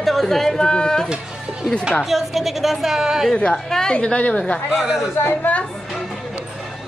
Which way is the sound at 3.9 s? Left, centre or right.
Left.